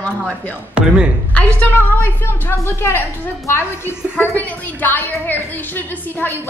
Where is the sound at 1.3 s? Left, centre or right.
Left.